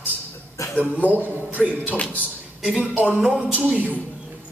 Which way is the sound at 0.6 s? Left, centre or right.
Left.